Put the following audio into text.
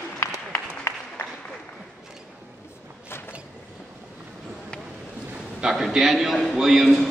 Dr. Daniel William